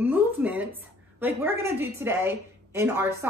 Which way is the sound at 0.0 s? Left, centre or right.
Centre.